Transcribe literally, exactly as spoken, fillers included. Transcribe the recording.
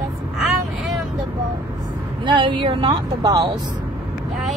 I am the boss. No, you're not the boss. Yeah, I